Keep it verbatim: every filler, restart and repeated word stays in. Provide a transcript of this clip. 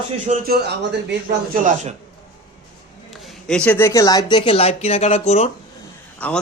সরাসরি আমাদের মেইন ব্রাঞ্চে চলে আসেন, এসে দেখে, লাইভ দেখে, লাইভ কেনাকাটা করুন। আমাদের।